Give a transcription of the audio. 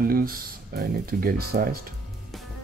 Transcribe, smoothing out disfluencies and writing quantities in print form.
Loose, I need to get it sized.